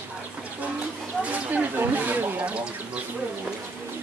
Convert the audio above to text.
这是东西。